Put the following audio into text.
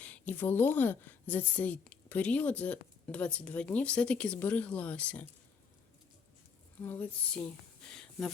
І волога за цей період, за 22 дні, все-таки збереглася. Молодці.